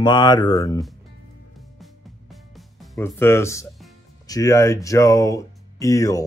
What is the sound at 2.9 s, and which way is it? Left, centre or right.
Speech, centre.